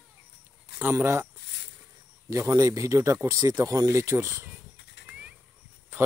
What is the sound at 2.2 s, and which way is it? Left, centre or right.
Speech, right.